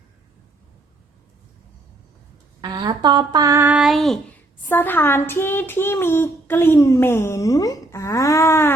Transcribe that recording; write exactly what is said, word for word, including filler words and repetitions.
อ่าต่อไป สถานที่ที่มีกลิ่นเหม็นอ่า